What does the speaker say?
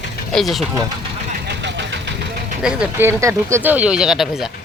এই যে শুকনো, দেখেছো ট্রেনটা ঢুকেছে, ওই জায়গাটা ভেজা।